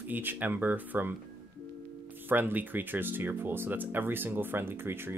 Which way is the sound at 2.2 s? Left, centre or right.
Right.